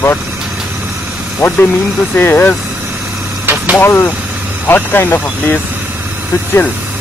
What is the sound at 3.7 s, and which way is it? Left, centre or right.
Speech, left.